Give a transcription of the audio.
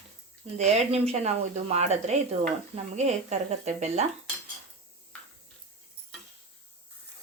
ಒಂದು 2 ನಿಮಿಷ ನಾವು ಇದು ಮಾಡಿದ್ರೆ ಇದು ನಮಗೆ ಕರಗತ್ತೆ ಬೆಲ್ಲ.